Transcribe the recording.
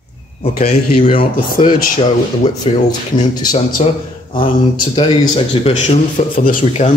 Okay, here we are at the third show at the Whitfield Community Centre, and today's exhibition for this weekend.